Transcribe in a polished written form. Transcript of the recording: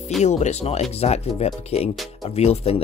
Feel, but it's not exactly replicating a real thing.